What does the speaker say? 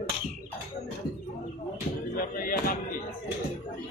আপনার ইয়ার নাম কি?